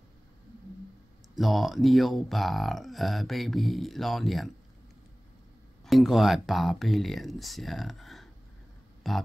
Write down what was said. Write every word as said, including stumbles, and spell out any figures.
羅 Neo 巴誒 Babylonian，應該係 Babylonians 啊。巴。